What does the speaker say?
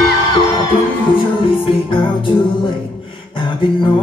I don't usually stay out too late. I've been.